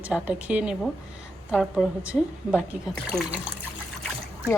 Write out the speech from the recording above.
চাটা খেয়ে নেব, তারপর হচ্ছে বাকি কাজ করব।